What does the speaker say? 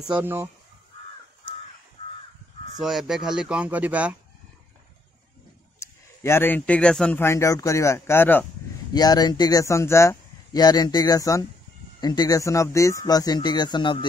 Or no? So ଏବେ ଖାଲି କ'ଣ କରିବା? ୟାର integration find out କରିବା। କାହାର? ୟାର ଇଣ୍ଟିଗ୍ରେସନ ଯା, ୟାର integration, integration of this plus integration of this.